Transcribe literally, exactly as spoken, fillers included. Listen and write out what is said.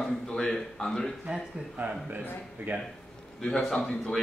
To lay under it? That's good. Uh, but again? Do you have something to lay?